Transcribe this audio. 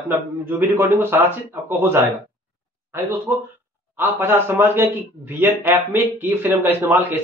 अपना जो भी रिकॉर्डिंग हो सारा चीज आपका हो जाएगा। आइए दोस्तों, आप पता समझ गए कि VN app में की फ्रेम का इस्तेमाल कैसे।